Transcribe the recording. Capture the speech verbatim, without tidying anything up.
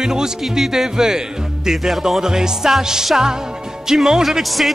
Une rousse qui dit des vers. Des vers d'André Sacha, qui mange avec ses